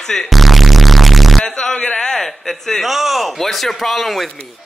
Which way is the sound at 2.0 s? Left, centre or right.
Centre.